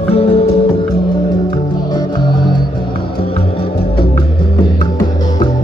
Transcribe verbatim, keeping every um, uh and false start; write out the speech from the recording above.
(no speech)